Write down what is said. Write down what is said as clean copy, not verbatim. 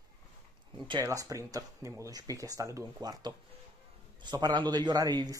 C'è la sprint di MotoGP che sta alle 2:15. Sto parlando degli orari di